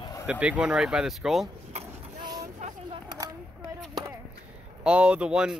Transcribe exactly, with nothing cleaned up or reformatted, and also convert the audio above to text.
The big one right by the skull? No, I'm talking about the one right over there. Oh, the one.